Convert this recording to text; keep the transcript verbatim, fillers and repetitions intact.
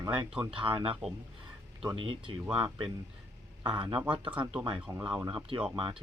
แรงทนทานนะผม ตัวนี้ถือว่าเป็น อ่านวัตกรรมตัวใหม่ของเรานะครับที่ออกมา